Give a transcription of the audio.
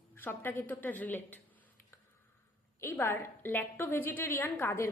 সবটা কিন্তু একটা রিলেট। এইবার ল্যাক্টো ভেজিটেরিয়ান কাদের?